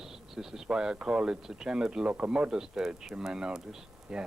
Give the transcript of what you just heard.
This is why I call it the genital locomotor stage, you may notice.